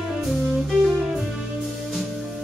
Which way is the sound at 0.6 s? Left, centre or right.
Centre.